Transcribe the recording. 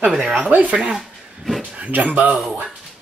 Over there all the way for now. Jumbo.